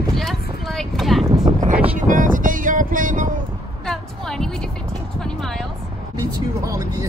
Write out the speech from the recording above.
Just like that. And how many miles a day y'all plan on? About 20. We do 15 to 20 miles. Meet you all again.